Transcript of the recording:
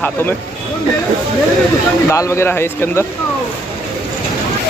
हाथों में दाल वगैरह है इसके अंदर।